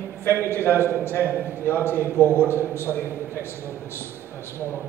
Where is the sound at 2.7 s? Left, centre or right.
Left.